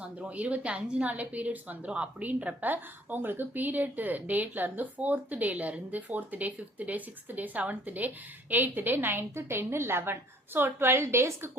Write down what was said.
வந்துடும், 25 நாள்லேயே பீரியட்ஸ் வந்துடும் அப்படின்றப்ப உங்களுக்கு period டேட்லேருந்து fourth டேலேருந்து fourth day, fifth day, sixth day, seventh day, eighth day, ninth, 10, 11, so 12 டேஸ்க்கு.